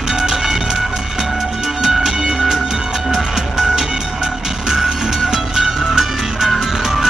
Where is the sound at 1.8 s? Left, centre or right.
Centre.